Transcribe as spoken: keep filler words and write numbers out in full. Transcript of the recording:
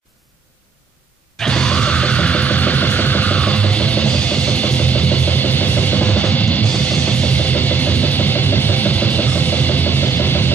(no speech)